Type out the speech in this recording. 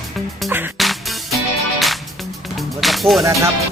เมื่อสักครู่นะครับ